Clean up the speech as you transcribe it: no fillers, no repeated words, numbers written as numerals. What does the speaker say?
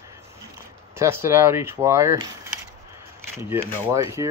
Tested out each wire. You get in the light here.